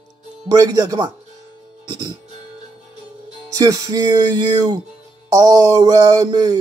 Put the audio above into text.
Break it down, come on. To feel you all around me.